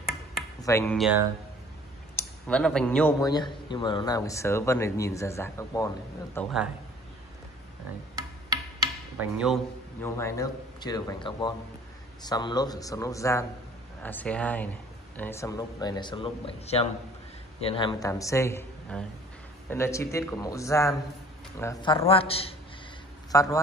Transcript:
Vành vẫn là vành nhôm thôi nhá, nhưng mà nó làm cái sớ vân này nhìn giả giả carbon này, rất tấu hài. Đấy. Vành nhôm, nhôm hai lớp, chưa được vành carbon. Xăm lốp, xăm lốp gian AC2 này. Đấy, xăm lốp đây là xăm lốp 700 nhân 28C. Đấy. Đây là chi tiết của mẫu gian phát roát. Phát roát.